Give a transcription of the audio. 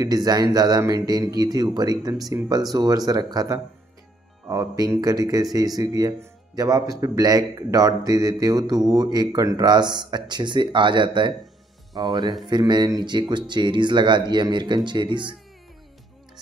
Design ज़्यादा maintain की थी, ऊपर एकदम सिंपल सोवर से रखा था और पिंक तरीके से इसे किया। जब आप इस पर ब्लैक डॉट दे देते हो तो वो एक कंट्रास्ट अच्छे से आ जाता है। और फिर मैंने नीचे कुछ चेरीज़ लगा दिए, अमेरिकन चेरीज़।